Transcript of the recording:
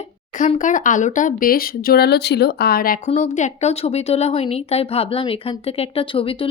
এখানকার আলোটা বেশ জোরালো ছিল, আর এখনও অবধি একটাও ছবি তোলা হয়নি, তাই ভাবলাম এখান থেকে একটা ছবি তুলে।